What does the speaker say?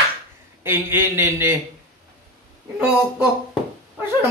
Ing inin eh. Ginoo ko. Asa?